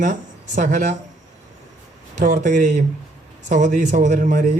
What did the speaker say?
സകല പ്രവർത്തകരെയും സഹോദരി സഹോദരന്മാരെയും.